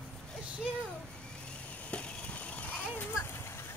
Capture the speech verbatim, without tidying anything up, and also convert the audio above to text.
A shoe. And